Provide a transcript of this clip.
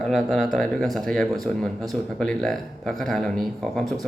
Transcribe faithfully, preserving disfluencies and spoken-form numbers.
รัตนตรัยด้วยการสาธยายบทสวดมนต์พระสูตรพระปริตรและพระคาถาเหล่านี้ขอความสุข